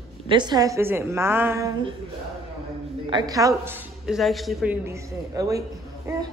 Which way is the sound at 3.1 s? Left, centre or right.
Centre.